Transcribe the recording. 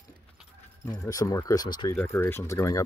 Yeah, there's some more Christmas tree decorations going up.